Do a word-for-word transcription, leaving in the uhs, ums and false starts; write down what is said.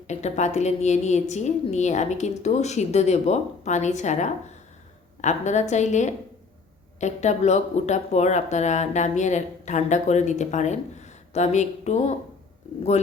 একটা পাতিলে নিয়ে নিয়েছি। নিয়ে আমি কিন্তু সিদ্ধ দেব পানি ছাড়া। আপনারা চাইলে একটা ব্লক উঠার পর আপনারা নামিয়ে ঠান্ডা করে নিতে পারেন। তো আমি একটু গলে।